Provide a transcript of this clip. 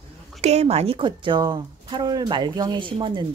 꽤 많이 컸죠. 8월 말경에 심었는데.